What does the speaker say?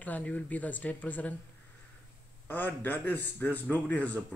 And you will be the state president? That is, there's nobody has approached.